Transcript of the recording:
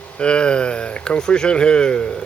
Confucian.